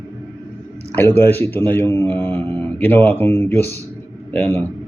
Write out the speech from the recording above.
Hello guys, ito na yung ginawa kong juice. Ayan o.